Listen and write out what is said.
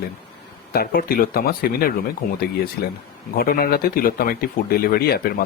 তারপর তিলোত্তমা সেমিনার রুমে ঘুমোতে গিয়েছিলেন। ঘটনার রাতে তিলোত্তমা একটি ফুড ডেলিভারি অ্যাপের।